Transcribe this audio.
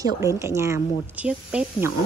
Thiệu đến cả nhà một chiếc bếp nhỏ.